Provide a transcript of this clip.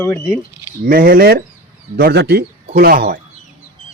দিন মেহেলের দরজাটি খোলা হয়।